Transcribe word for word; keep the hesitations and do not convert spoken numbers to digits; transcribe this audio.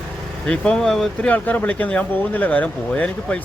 ഇപ്പം ഒത്തിരി ആൾക്കാർ വിളിക്കുന്നു, ഞാൻ പോകുന്നില്ല. കാര്യം പോയാൽ എനിക്ക് പൈസ.